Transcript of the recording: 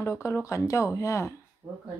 Rau koj lub qhov ncauj thiab.